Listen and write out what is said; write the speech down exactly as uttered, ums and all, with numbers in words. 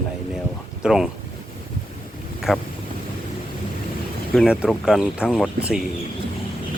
ในแนวตรง ครับ อยู่ในตรงกันทั้งหมดสี่